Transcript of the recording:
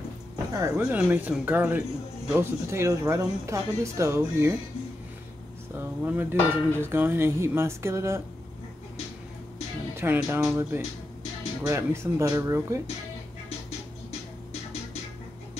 All right, we're gonna make some garlic roasted potatoes right on the top of the stove here. So what I'm gonna do is I'm gonna just go ahead and heat my skillet up. And turn it down a little bit. Grab me some butter real quick.